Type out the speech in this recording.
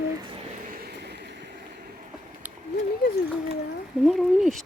Bunlar ne geziyor böyle ya? Bunlar oynuyor işte.